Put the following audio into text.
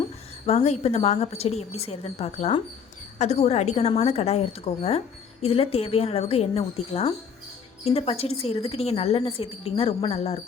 வாங்க இப்போ இந்த மாங்காய் பச்சடி எப்படி செய்கிறதுன்னு பார்க்கலாம். அதுக்கு ஒரு அடிகனமான கடாய் எடுத்துக்கோங்க. இதில் தேவையான அளவுக்கு எண்ணெய் ஊற்றிக்கலாம். இந்த பச்சடி செய்கிறதுக்கு நீங்கள் நல்லெண்ணெய் சேர்த்துக்கிட்டிங்கன்னா ரொம்ப நல்லாயிருக்கும்.